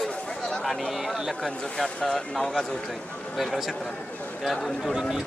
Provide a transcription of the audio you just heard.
आणि लखन, जो की आता नाव गाजवतोय बैलगाडा क्षेत्रात, त्या दोन्ही जोडींनी.